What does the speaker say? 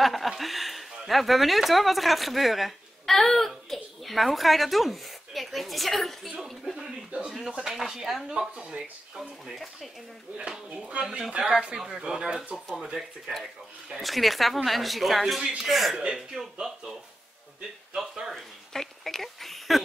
Nou, ik ben benieuwd hoor, wat er gaat gebeuren. Oké. Maar hoe ga je dat doen? Ja, ik weet het ook niet. Zullen we nog een energie aandoen? Pak toch niks? Kan toch niks? Ik heb geen energie. Hoe kan Je moet nog een kaart voor je beurt. Door naar de top van mijn dek te kijken. Misschien ligt daar wel een energiekaart. To be fair, dit killt dat toch? Want dit, dat target niet. Kijk, kijk.